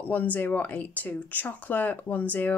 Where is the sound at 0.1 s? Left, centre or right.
Left.